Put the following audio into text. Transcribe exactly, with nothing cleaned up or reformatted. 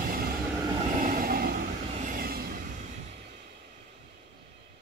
(no speech)